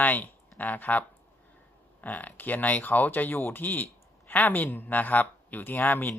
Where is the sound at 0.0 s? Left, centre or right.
Left.